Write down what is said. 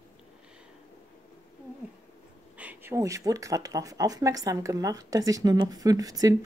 Oh, ich wurde gerade darauf aufmerksam gemacht, dass ich nur noch 15